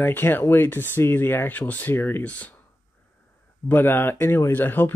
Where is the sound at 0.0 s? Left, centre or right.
Left.